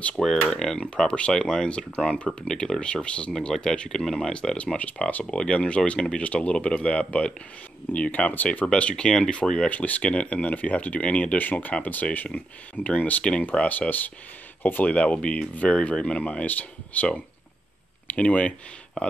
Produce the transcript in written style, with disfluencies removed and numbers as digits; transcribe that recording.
Square and proper sight lines that are drawn perpendicular to surfaces and things like that, you can minimize that as much as possible. Again, there's always going to be just a little bit of that, but you compensate for best you can before you actually skin it, and then if you have to do any additional compensation during the skinning process, hopefully that will be very, very minimized. So anyway,